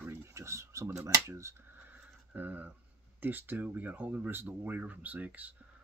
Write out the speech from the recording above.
Just some of the matches. These two, we got Hogan versus the Warrior from 6.